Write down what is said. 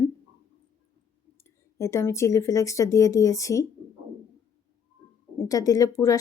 এই তো আমি চিলি ফ্লেক্সটা দিয়ে দিয়েছি। এটা দিলে পুরো।